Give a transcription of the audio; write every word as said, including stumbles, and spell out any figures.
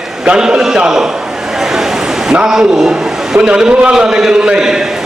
గంటలు చాలు. నాకు కొన్ని అనుభవాలు నా దగ్గర ఉన్నాయి.